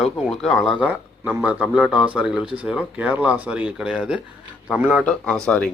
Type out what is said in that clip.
அளவுக்கு உங்களுக்கு அழகாக நம்ம தமிழ்நாட்டு ஆசாரிங்களை வச்சு செய்கிறோம். கேரளா ஆசாரிங்க கிடையாது, தமிழ்நாட்டு ஆசாரிங்க.